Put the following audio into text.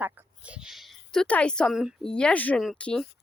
Tak. Tutaj są jeżynki.